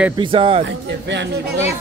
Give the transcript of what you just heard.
Pizza. Ay, qué fea mi voz.